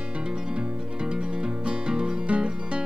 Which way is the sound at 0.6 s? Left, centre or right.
Right.